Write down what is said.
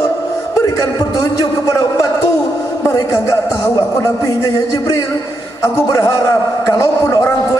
Berikan petunjuk kepada umatku. Mereka enggak tahu aku nabinya ya Jibril. Aku berharap kalaupun orang tua